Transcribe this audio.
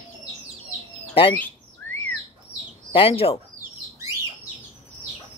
Banjo.